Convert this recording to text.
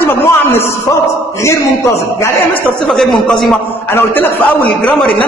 مجموعة من الصفات غير منتظمة. يعني إيه يا مستر صفة غير منتظمة؟ أنا قلت لك في أول ال grammar ان.